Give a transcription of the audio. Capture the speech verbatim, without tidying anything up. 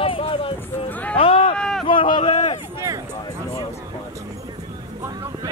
Up! Come on, hold it!